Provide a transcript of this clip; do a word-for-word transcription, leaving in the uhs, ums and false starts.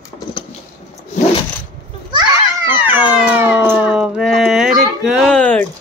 Oh, very good.